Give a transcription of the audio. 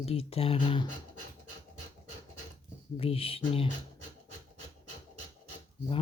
Gitara. Wiśnie.